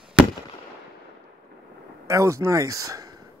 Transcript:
That was nice.